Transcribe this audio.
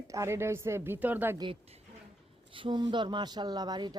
আর এটা হচ্ছে ভিতর দা গেট, সুন্দর মাশাল্লাহ বাড়িটা।